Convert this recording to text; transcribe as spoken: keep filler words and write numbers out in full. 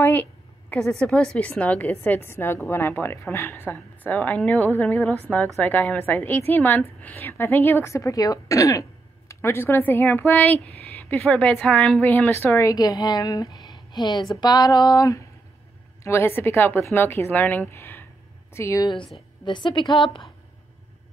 Because it's supposed to be snug. It said snug when I bought it from Amazon. So I knew it was going to be a little snug, so I got him a size eighteen months. I think he looks super cute. We're just going to sit here and play before bedtime, read him a story, give him his bottle with his sippy cup with milk. He's learning to use the sippy cup.